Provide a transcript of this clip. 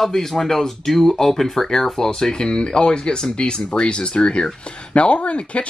Of these windows do open for airflow, so you can always get some decent breezes through here. Now over in the kitchen,